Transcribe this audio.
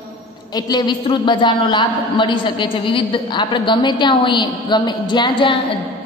એટલે વિસ્તૃત બજારનો લાભ મળી શકે છે. વિવિધ આપણે ગમે ત્યાં હોઈએ, ગમે જ્યાં જ્યાં.